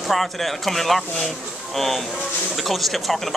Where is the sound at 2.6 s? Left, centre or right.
Centre.